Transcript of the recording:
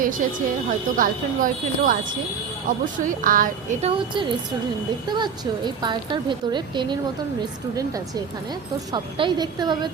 এসেছে, হয়তো গার্লফ্রেন্ড বয়ফ্রেন্ডও আছে অবশ্যই। আর এটা হচ্ছে রেস্টুরেন্ট, দেখতে পাচ্ছ এই পার্কটার ভেতরে ট্রেনের মতন রেস্টুরেন্ট আছে এখানে, তো সবটাই দেখতে পাবে।